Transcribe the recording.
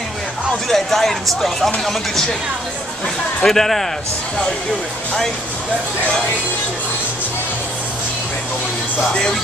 I don't do that diet and stuff. I'm in good shape. Look at that ass. How we do it. I ain't. There we